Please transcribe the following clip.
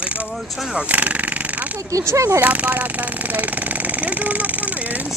Ղեկավարության հարցն է։ Ասեք, ինչու են հրապարակը ընտրել։ Կենտրոնական է, երևի։